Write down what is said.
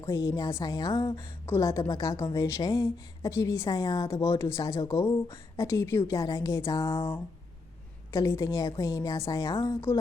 ခွင့်အရေးများဆိုင်ရာကုလသမဂ္ဂကွန်ဗင်းရှင်းအပြည်ပြည်ဆိုင်ရာသဘောတူစာချုပ်ကိုအတည်ပြုပြဋ္ဌာန်းခဲ့ကြောင်းကလေးသူငယ်အခွင့်အရေးများဆိုင်ရာကုလ